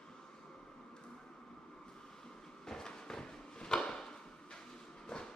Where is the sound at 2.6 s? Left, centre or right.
Centre.